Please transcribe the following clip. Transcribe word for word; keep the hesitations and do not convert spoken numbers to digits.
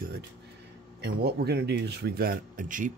Good. And what we're gonna do is we've got a Jeep.